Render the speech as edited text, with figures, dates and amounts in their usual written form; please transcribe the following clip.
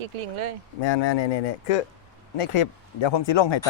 คลิกลิงก์เลย แม่นแม่นนี่คือในคลิปเดี๋ยวผมสิลงให้ใ